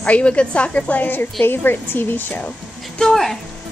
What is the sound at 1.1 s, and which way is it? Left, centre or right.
A woman's voice, left.